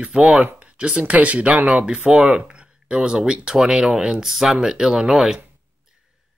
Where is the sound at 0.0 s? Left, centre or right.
Centre.